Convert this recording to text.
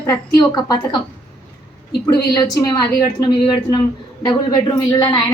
ప్రతి ఒక్క పథకం ఇప్పుడు వీళ్ళు వచ్చి మేము అవి కడుతున్నాం, ఇవి కడుతున్నాం, డబుల్ బెడ్రూమ్ ఇల్లులని ఆయన.